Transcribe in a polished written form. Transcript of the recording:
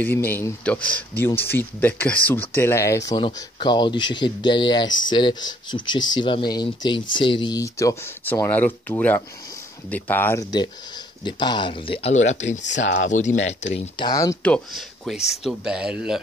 Ricevimento di un feedback sul telefono, codice che deve essere successivamente inserito, insomma una rottura de parde de parde. Allora pensavo di mettere intanto questo bel